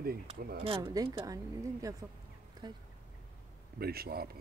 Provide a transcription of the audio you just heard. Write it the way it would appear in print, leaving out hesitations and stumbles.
Ding vandaag. Ja, we denken aan. Ik denk even. Kijk. Beetje slapen.